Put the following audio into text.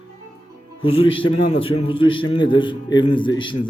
Huzur işlemini anlatıyorum. Huzur işlemi nedir? Evinizde, işinizde,